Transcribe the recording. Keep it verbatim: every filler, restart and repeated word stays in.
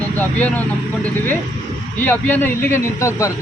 ಒಂದು ಅಭಿಯಾನವನ್ನು ನಂಬಿಕೊಂಡಿದ್ದೀವಿ. ಈ ಅಭಿಯಾನ ಇಲ್ಲಿಗೆ ನಿಂತೋಗ್ಬಾರ್ದು.